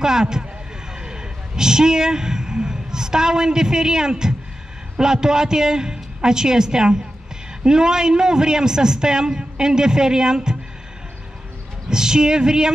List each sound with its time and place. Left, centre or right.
0.0 s a man's voice: right
11.9 s a man's voice: right